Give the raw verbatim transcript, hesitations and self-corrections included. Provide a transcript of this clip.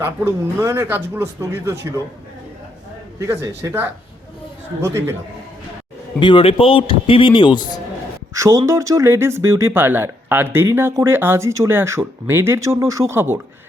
তারপরে উন্নয়নের কাজগুলো স্থগিত ছিল, ঠিক আছে, সেটা গতি পেল। Bureau report, P B news. সৌন্দর্য ladies beauty parlour, আর দেরি না করে আজই চলে আসুন। মেয়েদের জন্য সুখবর।